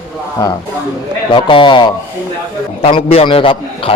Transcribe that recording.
แล้วก็ ตั้งลูกเบี้ยวเนี่ยครับขาย